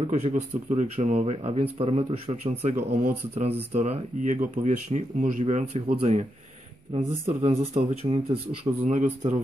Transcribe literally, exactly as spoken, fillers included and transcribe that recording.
Wielkość jego struktury krzemowej, a więc parametru świadczącego o mocy tranzystora i jego powierzchni umożliwiającej chłodzenie. Tranzystor ten został wyciągnięty z uszkodzonego sterownika.